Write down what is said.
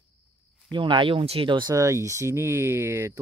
用来用去都是乙烯利。